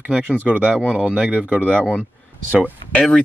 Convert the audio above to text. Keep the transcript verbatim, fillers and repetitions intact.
Connections go to that one, all negative go to that one. So everything.